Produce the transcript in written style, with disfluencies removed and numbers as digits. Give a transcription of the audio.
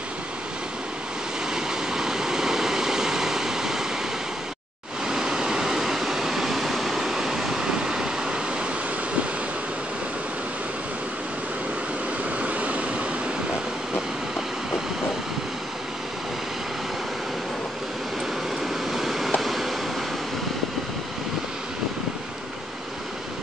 (no speech)